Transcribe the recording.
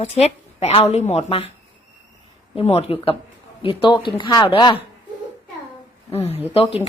เช็ดไปเอารีโมทมา รีโมทอยู่โต๊ะกินข้าวเด้อ อยู่โต๊ะกิน